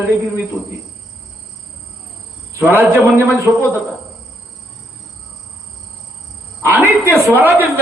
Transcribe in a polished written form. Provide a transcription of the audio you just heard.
सगळे गिरवीत होती. स्वराज्य म्हणजे म्हणजे सोपं होतं का? आणि ते स्वराज्य.